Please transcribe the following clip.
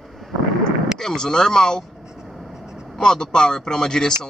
Temos o normal, modo power para uma direção.